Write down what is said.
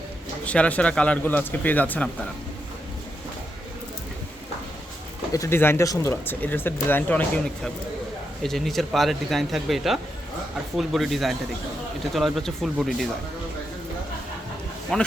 সেরা সেরা কালারগুলো আজকে পেয়ে যাচ্ছেন আপনারা। এটা ডিজাইনটা সুন্দর আছে, এই ড্রেসের ডিজাইনটা অনেক ইউনিক থাকবে। এই যে নিচের পাড়ের ডিজাইন থাকবে এটা, আর ফুল বডি ডিজাইনটা দেখবেন, এটা চলে আসবে হচ্ছে full body design, অনেক।